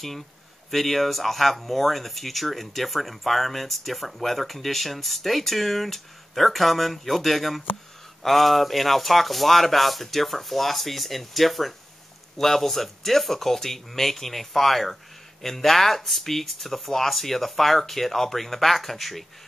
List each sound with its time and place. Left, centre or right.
0.7 s speech: centre